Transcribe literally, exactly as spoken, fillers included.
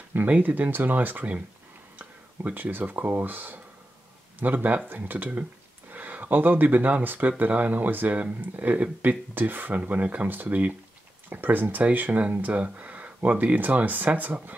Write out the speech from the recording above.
Made it into an ice cream, which is of course not a bad thing to do. Although the banana split that I know is a, a bit different when it comes to the presentation and uh, well, the entire setup.